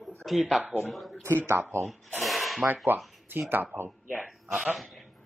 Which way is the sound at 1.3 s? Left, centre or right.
Right.